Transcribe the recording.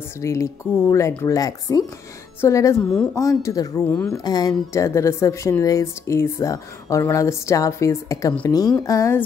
Really cool and relaxing. So let us move on to the room, and the receptionist is or one of the staff is accompanying us.